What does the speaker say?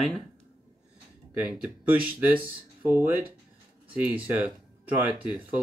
Going to push this forward. See, so try to fill